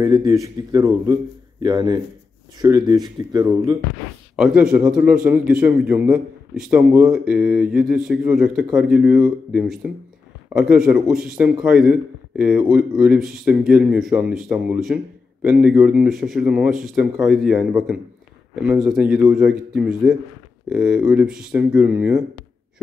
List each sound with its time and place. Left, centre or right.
0.0 s speech: centre
4.4 s a man's voice: centre